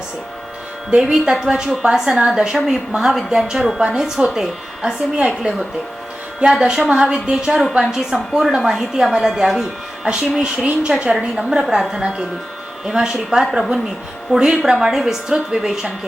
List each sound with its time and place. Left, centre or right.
0.9 s a woman's voice: centre
6.4 s a woman's voice: centre